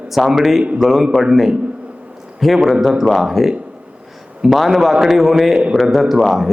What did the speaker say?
चामडी गळून पडणे हे वृद्धत्व आहे. मान वाकडी होणे वृद्धत्व आहे.